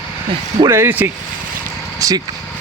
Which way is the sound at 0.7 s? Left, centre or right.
Right.